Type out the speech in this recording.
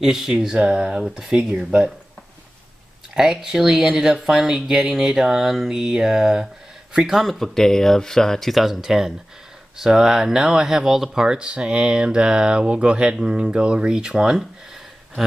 Issues with the figure, but I actually ended up finally getting it on the Free Comic Book Day of 2010. So now I have all the parts, and we'll go ahead and go over each one.